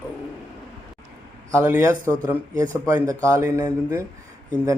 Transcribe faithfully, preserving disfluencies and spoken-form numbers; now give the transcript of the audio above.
ஹல்லேலூயா, ஸ்தோத்திரம். ஏசப்பா, இந்த காலையிலிருந்து இந்த.